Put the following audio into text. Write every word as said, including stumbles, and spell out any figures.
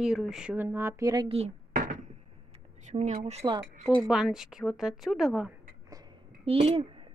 На пироги. У меня ушла полбаночки вот отсюда и.